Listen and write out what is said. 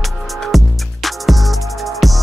(no speech)